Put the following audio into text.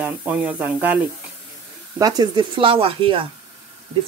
And onions and garlic. That is the flour here. The